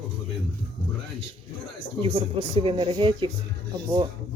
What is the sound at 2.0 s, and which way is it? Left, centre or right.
Speech, right.